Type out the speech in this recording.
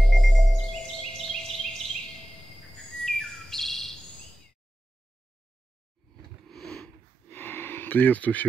Приветствую всех.